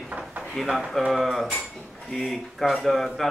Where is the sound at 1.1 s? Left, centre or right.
Centre.